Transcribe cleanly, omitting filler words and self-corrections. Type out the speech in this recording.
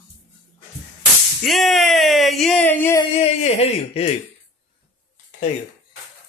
Yeah. Here you. Here you.